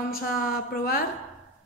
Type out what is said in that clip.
Vamos a probar.